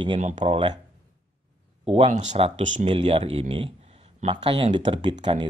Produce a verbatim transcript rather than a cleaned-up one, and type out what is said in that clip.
Ingin memperoleh uang seratus miliar ini, maka yang diterbitkan.